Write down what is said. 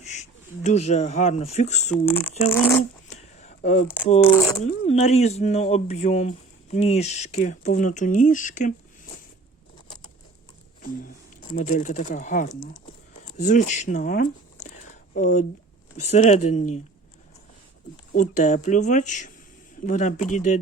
Дуже гарно фіксуються вони ну, на різну об'єм ніжки, повноту ніжки. Моделька така гарна, зручна. Всередині утеплювач. Вона підійде.